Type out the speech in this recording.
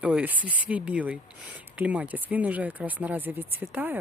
Ой, свій білий клематіс. Він уже якраз наразі відцвітає.